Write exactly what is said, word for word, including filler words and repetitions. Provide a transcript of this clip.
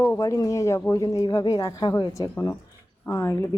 ও বাড়ি নিয়ে যাবো, ওই জন্য এইভাবেই রাখা হয়েছে কোনো এগুলো।